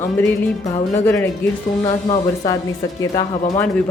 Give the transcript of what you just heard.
અમરેલી, ભાવનગર અને ગીર સોમનાથમાં વરસાદની શક્યતા હવામાન વિભાગ.